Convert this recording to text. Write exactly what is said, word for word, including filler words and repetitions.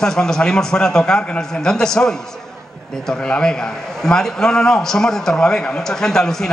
Cuando salimos fuera a tocar, que nos dicen: ¿de dónde sois? De Torrelavega. Mari- no, no, no, somos de Torrelavega. Mucha gente alucina.